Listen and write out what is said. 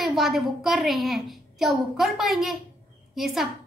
वादे वो कर रहे हैं, क्या वो कर पाएंगे? ये सब।